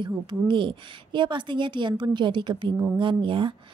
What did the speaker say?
Dihubungi. Ya pastinya Dian pun jadi kebingungan ya.